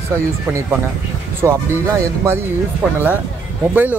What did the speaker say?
Use பண்ணியிருப்பாங்க. So அப்படிலாம் எது மாதிரி யூஸ் பண்ணலை. மொபைல்.